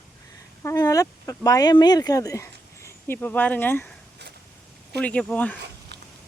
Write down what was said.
அதனால் பயமே இருக்காது. இப்போ பாருங்கள், குளிக்க போவேன்.